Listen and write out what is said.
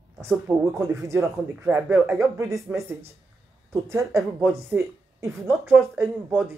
Na so people wey come the video and come dey cry. Abeg, I just bring this message to tell everybody say if you no trust anybody.